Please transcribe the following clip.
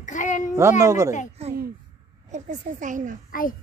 রান্নাও করে? কাছে চাই না।